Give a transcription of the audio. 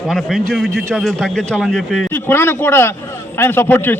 మన పెంచిన విద్యుత్ ఛార్జీలు తగ్గించాలని చెప్పి. ఈ కులానికి కూడా ఆయన సపోర్ట్ చేశారు.